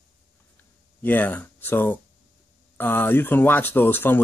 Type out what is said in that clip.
Yeah, so you can watch those Fun.